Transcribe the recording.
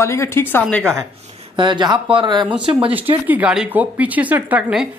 वाली के ठीक सामने का है, जहां पर मुंसिफ मजिस्ट्रेट की गाड़ी को पीछे से ट्रक ने